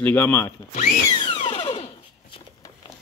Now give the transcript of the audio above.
Desligar a máquina.